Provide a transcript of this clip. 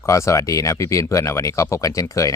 ก็สวัสดีนะพี่ๆเพื่อนๆนะวันนี้ก็พบกันเช่นเคย